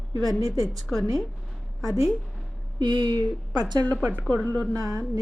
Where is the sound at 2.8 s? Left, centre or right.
Right.